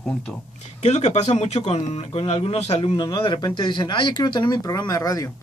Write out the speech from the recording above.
Junto. ¿Qué es lo que pasa mucho con algunos alumnos, no? De repente dicen, ah, yo quiero tener mi programa de radio.